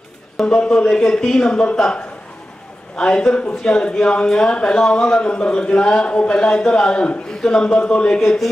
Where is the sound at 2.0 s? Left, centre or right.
Left.